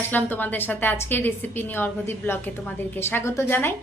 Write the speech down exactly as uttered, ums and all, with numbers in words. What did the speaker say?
আসলাম তোমাদের সাথে আজকের রেসিপি নিয়ে। অর্ঘদীপ ব্লগে তোমাদেরকে স্বাগত জানাই।